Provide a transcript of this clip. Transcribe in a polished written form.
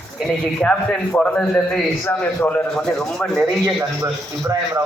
இன்னைக்கு கேப்டன் பிறந்ததுலேருந்து இஸ்லாமிய தோழருக்கு வந்து ரொம்ப நெருங்கிய நண்பர் இப்ராஹிம்.